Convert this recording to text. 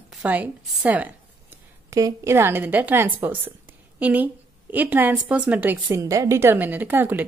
5 7. Okay, ഇതാണ് ഇതിന്റെ transpose. ഇനി ഈ ട്രാൻസ്പോസ് മെട്രിക്സിന്റെ ഡിറ്റർമിനന്റ് കാൽക്കുലേറ്റ്.